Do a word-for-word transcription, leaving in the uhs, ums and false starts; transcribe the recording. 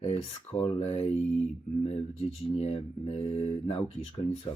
Z kolei w dziedzinie nauki i szkolnictwa.